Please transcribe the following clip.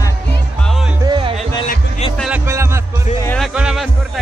Paul, esta es la cola más corta. Sí, es la cola más corta.